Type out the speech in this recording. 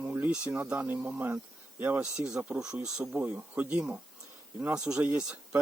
Лісі на даний момент. Я вас всіх запрошую з собою. Ходімо. І в нас вже є.